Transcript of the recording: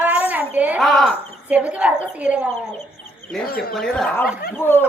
కావాలనంటే చెవికి వరకు చీర కావాలి. నేను చెప్పలేదా? అబ్బో.